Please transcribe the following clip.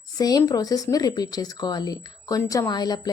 Same process మీరు repeat చేసుకోవాలి. కొంచెం ఆయిల్ అప్లై.